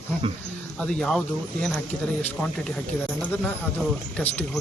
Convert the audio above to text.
ಅದು ಯಾವುದು, ಏನು ಹಾಕಿದ್ದಾರೆ, ಎಷ್ಟು ಕ್ವಾಂಟಿಟಿ ಹಾಕಿದ್ದಾರೆ ಅನ್ನೋದನ್ನು ಅದು ಟೆಸ್ಟಿಗೆ ಹೋಗಿ.